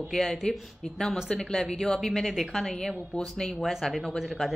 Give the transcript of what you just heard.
होके आए थे। इतना मस्त निकला है वीडियो, अभी मैंने देखा नहीं है, वो पोस्ट नहीं हुआ है। 9:30 बजे काजल।